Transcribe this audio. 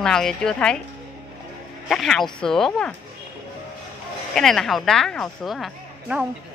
Nào giờ chưa thấy. Chắc hàu sữa quá. Cái này là hàu đá, hàu sữa hả? Nó không.